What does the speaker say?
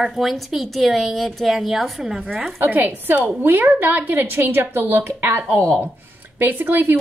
Are going to be doing Danielle from Ever After. Okay, so we are not going to change up the look at all. Basically, if you